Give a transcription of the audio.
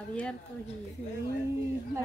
Abiertos y Sí.